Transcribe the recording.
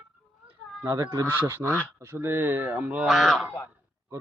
না দেখলে বিশ্বাস নয়। আসলে আমরা।